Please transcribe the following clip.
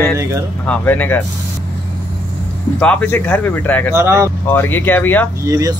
Vinegar. हाँ vinegar. तो आप इसे घर पे भी ट्राई कर सकते हैं। और ये क्या है भैया? ये भैया।